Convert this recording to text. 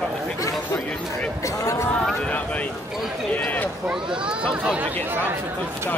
People are quite used to it. You know what I mean? Yeah. Sometimes you get some, sometimes you don't.